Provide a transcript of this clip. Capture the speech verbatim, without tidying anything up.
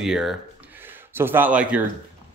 Year. So it's not like you're